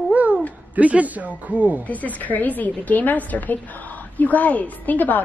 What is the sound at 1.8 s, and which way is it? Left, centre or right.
A woman's voice, left.